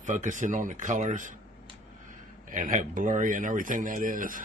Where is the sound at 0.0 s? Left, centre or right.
Right.